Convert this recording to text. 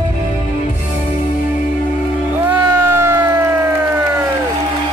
(no speech)